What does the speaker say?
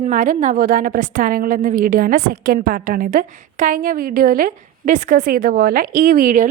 മാരും നവോത്ഥാന പ്രസ്ഥാനങ്ങളും എന്ന വീഡിയോയുടെ സെക്കൻഡ് പാർട്ടാണിത്. കഴിഞ്ഞ വീഡിയോയിൽ ഡിസ്കസ് ചെയ്ത പോലെ ഈ വീഡിയോയിൽ.